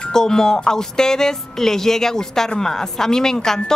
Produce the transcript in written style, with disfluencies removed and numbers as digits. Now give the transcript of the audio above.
Como a ustedes les llegue a gustar más. A mí me encantó.